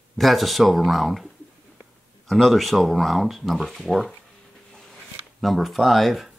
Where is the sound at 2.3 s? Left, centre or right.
Centre.